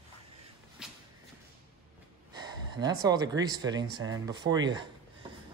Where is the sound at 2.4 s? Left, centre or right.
Centre.